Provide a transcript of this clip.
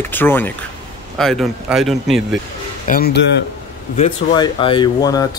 Electronic. I don't need this. And that's why I wanna.